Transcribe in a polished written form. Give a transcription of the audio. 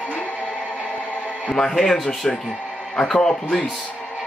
My hands are shaking. I call police.